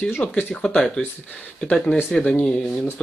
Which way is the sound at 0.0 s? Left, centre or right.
Centre.